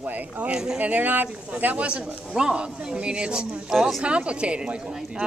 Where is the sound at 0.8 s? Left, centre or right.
Right; by 3.7 s centre.